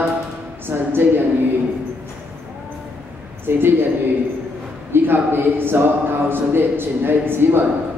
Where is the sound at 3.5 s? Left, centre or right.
Right.